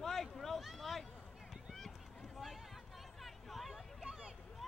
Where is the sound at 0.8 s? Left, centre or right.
Centre.